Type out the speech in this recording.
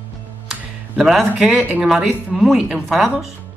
La verdad es que en el Madrid muy enfadados.